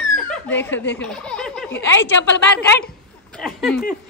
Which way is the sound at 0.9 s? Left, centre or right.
Centre.